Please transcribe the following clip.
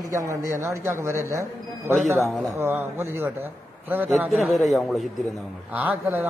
அடிக்காங்க, அடிக்காங்க வேற இல்லை. போலீஸ் கேட்ட. எத்தனை பேர் ஐயா உங்களை சுற்றி இருந்தவங்க? ஆக்களை.